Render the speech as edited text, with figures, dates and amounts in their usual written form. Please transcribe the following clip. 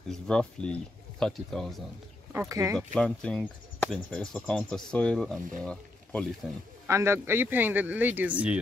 It's roughly 30,000. Okay. With the planting, then if I also count the soil and the polythene. And are you paying the ladies?